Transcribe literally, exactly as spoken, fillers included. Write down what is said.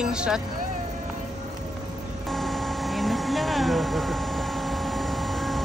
Shot. Ayan na sila.